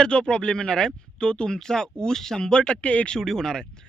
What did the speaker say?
जो प्रॉब्लेम येणार आहे तो तुमचा ऊस 100% एक शिवडी होणार आहे.